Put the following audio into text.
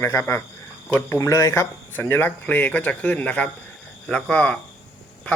นะครับอ่ะกดปุ่มเลยครับ สัญลักษณ์ play ก็จะขึ้นนะครับ แล้วก็